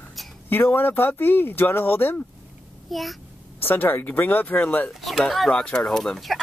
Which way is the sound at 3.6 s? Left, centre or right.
Left.